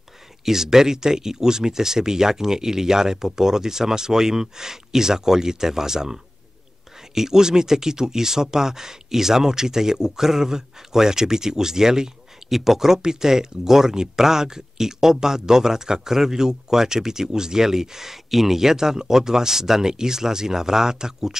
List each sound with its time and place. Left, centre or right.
0.5 s speech: centre
12.4 s speech: centre